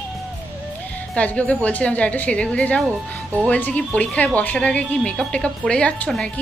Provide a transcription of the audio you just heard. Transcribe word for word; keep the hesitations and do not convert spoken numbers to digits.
তো আজকে ওকে বলছিলাম যে একটু সেজে গুজে যাবো, ও বলছে কি পরীক্ষায় বসার আগে কি makeup take up করে যাচ্ছ নাকি?